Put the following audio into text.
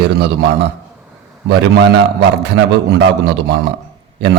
ചേരുന്നതുമാണ്. വരുമാന വർധനവ് ഉണ്ടാകുന്നതുമാണ്. എന്നാൽ.